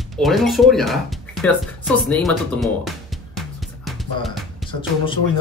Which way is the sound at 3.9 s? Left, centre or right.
Centre.